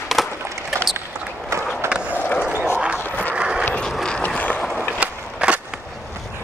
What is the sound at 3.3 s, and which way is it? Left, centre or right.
Vehicle, centre.